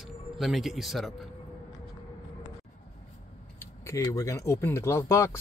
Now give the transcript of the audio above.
Let me get you set up. Okay, we're gonna open the glove box.